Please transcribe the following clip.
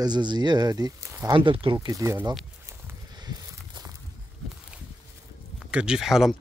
العزازيه هذه عندها الكروكي ديالها، كتجي في حاله.